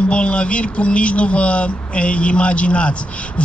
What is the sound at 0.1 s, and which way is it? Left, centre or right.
Speech, left.